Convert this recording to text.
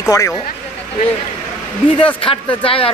করে ও? বিদেশ খাটতে যায় আর।